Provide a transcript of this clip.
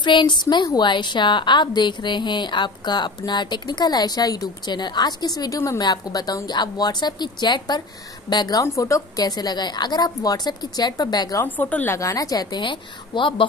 Friends, मैं हूँ आयशा। आप देख रहे हैं आपका अपना technical Ayesha YouTube channel. आज की इस वीडियो में मैं आपको बताऊंगी आप व्हाट्सएप की चैट पर बैकग्राउंड फोटो कैसे लगाएं। अगर आप व्हाट्सएप की चैट पर बैकग्राउंड फोटो लगाना चाहते हैं वो आप